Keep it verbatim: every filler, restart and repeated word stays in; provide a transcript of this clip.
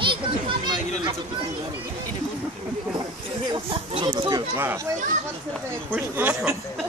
Mate, you nearly took the full bottle. Look at the glass. Where's the glass from?